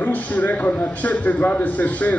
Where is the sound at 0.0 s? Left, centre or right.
Left.